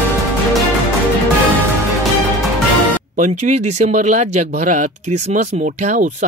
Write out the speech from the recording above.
25 डिसेंबरला जगभरात ख्रिसमस मोठ्या उत्साहात.